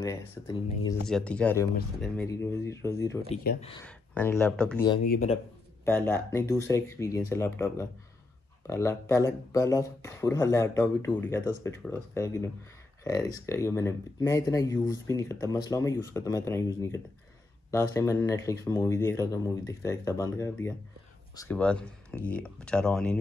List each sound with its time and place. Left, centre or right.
0.0 s speech: centre
5.0 s speech: left
5.9 s speech: centre